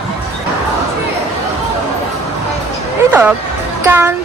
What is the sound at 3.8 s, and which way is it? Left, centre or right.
Speech, centre.